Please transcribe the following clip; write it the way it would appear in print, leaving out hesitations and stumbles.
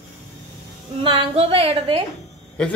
Mango verde.